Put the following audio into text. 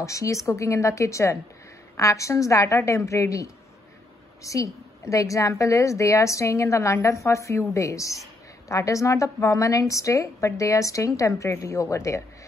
She is cooking in the kitchen. Actions that are temporary. See, the example is they are staying in the London for few days. That is not the permanent stay, but they are staying temporarily over there.